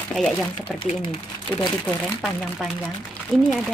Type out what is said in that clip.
Kayak yang seperti ini, udah digoreng panjang-panjang. Ini ada.